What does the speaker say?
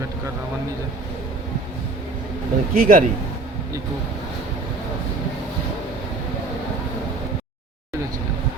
কার আমার নিজে। মানে কি গাড়ি? ইকো গেছিলাম।